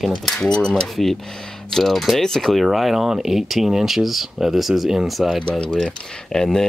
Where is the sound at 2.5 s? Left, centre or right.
Centre.